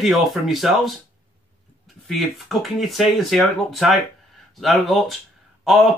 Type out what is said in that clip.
Video from yourselves for you cooking your tea and see how it looked out, how it looked, or